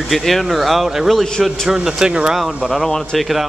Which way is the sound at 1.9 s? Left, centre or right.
Centre.